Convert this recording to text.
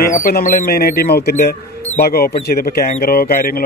അപ്പോൾ നമ്മൾ മെയിനായിട്ട് ഈ മൗത്തിന്റെ ഭാഗം ഓപ്പൺ ചെയ്തപ്പോൾ കാങ്കറോ കാര്യങ്ങളോ.